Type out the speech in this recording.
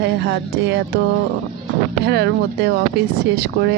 হাত যে এত প্যারার মধ্যে অফিস শেষ করে।